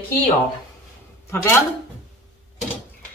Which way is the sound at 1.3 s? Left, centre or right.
Centre.